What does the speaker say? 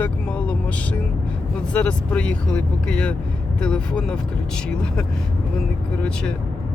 Так мало машин. От зараз проїхали, поки я телефона включила. Вони, коротше,